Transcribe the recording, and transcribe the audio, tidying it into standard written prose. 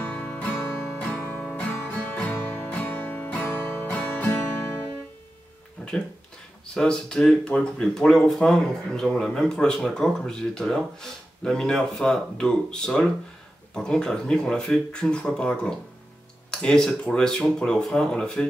Ok. Ça, c'était pour les couplets. Pour les refrains, donc, nous avons la même progression d'accords, comme je disais tout à l'heure. La mineur, Fa, Do, Sol. Par contre, la rythmique, on l'a fait qu'une fois par accord. Et cette progression pour les refrains, on l'a fait